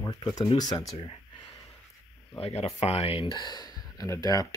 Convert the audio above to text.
Worked with the new sensor. I gotta find an adapter.